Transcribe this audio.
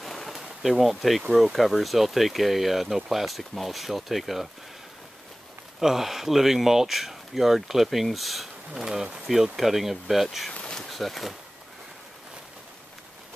They won't take row covers. They'll take a no plastic mulch. They'll take a living mulch, yard clippings, field cutting of vetch, etc.